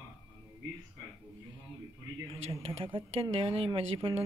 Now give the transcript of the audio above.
ちゃん戦ってんだよね、今自分の。